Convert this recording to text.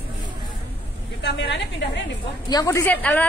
Ya kameranya pindah rene, Mbok. Ya aku disit.